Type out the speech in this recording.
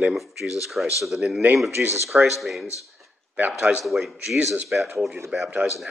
Name of Jesus Christ. So the name of Jesus Christ means baptize the way Jesus told you to baptize. And